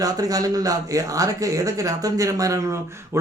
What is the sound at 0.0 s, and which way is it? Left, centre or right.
A man's voice, right.